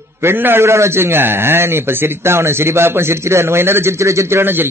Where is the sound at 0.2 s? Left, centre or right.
Right.